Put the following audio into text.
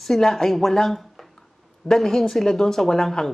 Sila ay walang, dalhin sila doon sa walang hanggan.